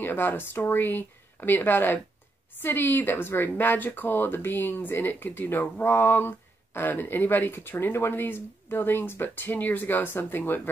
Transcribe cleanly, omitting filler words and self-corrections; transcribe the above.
About a story, I mean, about a city that was very magical. The beings in it could do no wrong, and anybody could turn into one of these buildings. But 10 years ago, something went